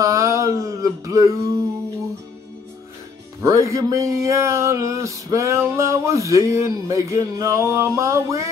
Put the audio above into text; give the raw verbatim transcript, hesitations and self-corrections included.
Out of the blue, breaking me out of the spell I was in, making all of my